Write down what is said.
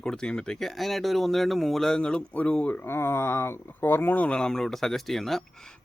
കൊടുത്തു കഴിയുമ്പോഴത്തേക്ക് അതിനായിട്ട് ഒരു 1-2 മൂലകങ്ങളും ഒരു ഹോർമോണുകളാണ് നമ്മളിവിടെ സജസ്റ്റ് ചെയ്യുന്നത്.